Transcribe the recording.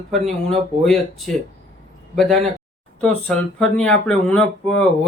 સલ્ફરની ઉણપ હોય જ છે બધાને. તો સલ્ફરની આપણે ઉણપ હોય.